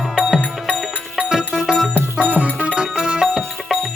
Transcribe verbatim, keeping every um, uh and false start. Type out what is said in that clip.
(no speech)